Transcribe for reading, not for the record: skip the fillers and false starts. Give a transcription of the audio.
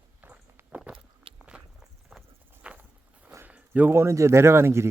요거는 이제 내려가는 길이.